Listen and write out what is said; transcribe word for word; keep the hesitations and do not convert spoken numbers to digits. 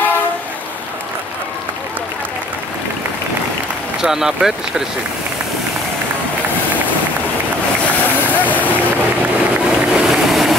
Τσαναμπέτης Χρυσή.